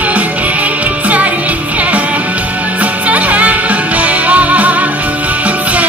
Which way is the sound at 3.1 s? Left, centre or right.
Right.